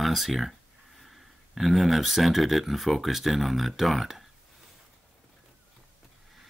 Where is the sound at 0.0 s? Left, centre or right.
Centre.